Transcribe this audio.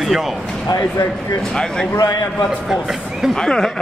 Yo. Isaac O'Brien Butch Post. Isaac.